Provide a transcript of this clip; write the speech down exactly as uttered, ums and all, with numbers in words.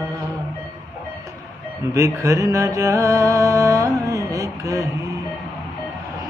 बिखर न जाए कहीं।